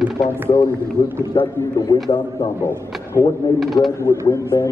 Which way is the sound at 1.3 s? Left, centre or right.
Left.